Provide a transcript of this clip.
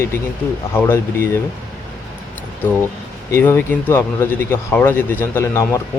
এটি কিন্তু হাওড়া বেরিয়ে যাবে। তো এইভাবে কিন্তু আপনারা যদি কেউ হাওড়া যেতে চান তাহলে নামার।